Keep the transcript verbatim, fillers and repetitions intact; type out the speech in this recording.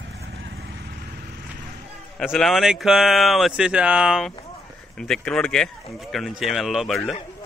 అసలు వచ్చేసాం. ఇంత ఇక్కడ వరకే, ఇంక ఇక్కడ నుంచి ఏం వెళ్ళవు బళ్ళు.